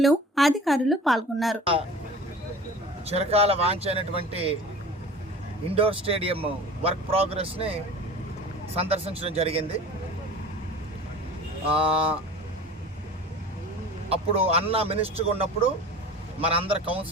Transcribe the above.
అధికారులు పాల్గొన్నారు. చిరకాల వాంఛ అయినటువంటి indoor stadium work ప్రోగ్రెస్ని సందర్శించడం జరిగింది. అప్పుడు అన్న మినిస్టర్గా ఉన్నప్పుడు మన అందరు.